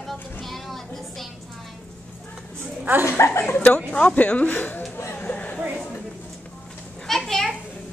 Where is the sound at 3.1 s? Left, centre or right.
Left.